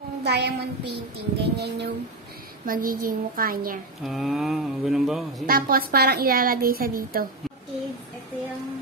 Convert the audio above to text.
Yung diamond painting, ganyan yung magiging mukha niya. Ah, ganun ba? Tapos parang ilalagay sa dito. Okay, ito yung